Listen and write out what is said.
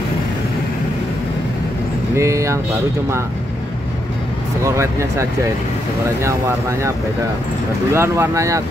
Ini yang baru cuma skorletnya saja ini. Skorletnya warnanya beda. Kebetulan warnanya